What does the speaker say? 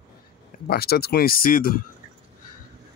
É bastante conhecido.